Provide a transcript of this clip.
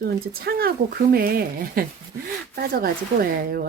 또 이제 창하고 금에 빠져가지고, 예,